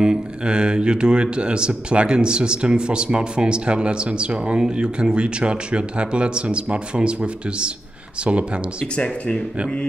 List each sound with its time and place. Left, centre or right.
0.0 s speech: centre
8.9 s speech: left